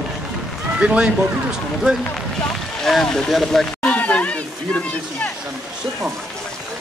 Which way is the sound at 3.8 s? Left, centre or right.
Left.